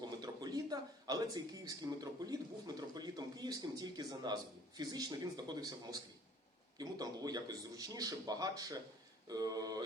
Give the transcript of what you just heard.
Митрополіта, але цей київський митрополіт був митрополітом київським тільки за назвою. Фізично він знаходився в Москві. Йому там було якось зручніше, багатше.